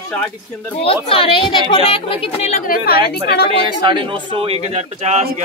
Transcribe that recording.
Chart इसके अंदर बहुत सारे। देखो रैक में कितने लग रहे हैं, सारे दिखाना 950, 1050।